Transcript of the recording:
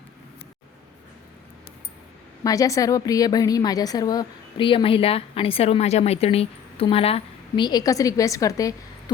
माझ्या सर्व प्रिय बहिणी, माझ्या सर्व प्रिय महिला आणि सर्व माझ्या मैत्रिणी, तुम्हाला मी एकच रिक्वेस्ट करते.